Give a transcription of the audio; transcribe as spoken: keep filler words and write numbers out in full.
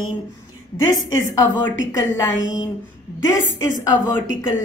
This is a vertical line. This is a vertical